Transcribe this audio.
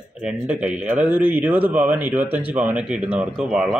രണ്ട് കയ്യിൽ, അതായത് ഒരു 20 പവൻ 25 പവനൊക്കെ ഇടുന്നവർക്ക് വള.